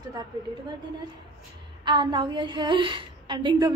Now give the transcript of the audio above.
After that we did our dinner and now we are here ending the.